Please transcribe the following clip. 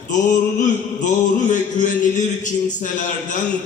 Doğru ve güvenilir kimselerden.